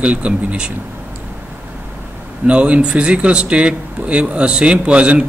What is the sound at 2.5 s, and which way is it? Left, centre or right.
Speech, right.